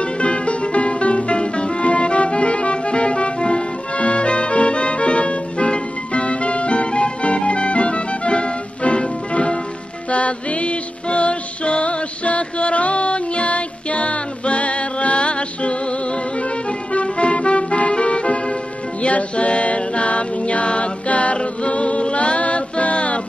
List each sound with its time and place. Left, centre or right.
0.0 s music: left
16.9 s music: left